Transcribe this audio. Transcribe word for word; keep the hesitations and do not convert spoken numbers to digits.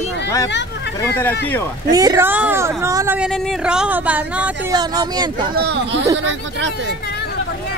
Vaya, pregúntale al tío. Ni rojo, no, no viene ni rojo, va. No, tío, no mienta. ¿A dónde lo encontraste?